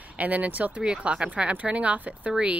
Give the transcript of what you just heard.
And then until 3 o'clock, I'm turning off at 3.